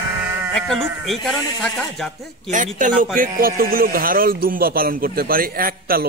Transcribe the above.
একটা লোক এই কারণে থাকা যাতে কেউ একটা লোকে কতগুলো ঘারল দুম্বা পালন করতে পারে একটা লোক।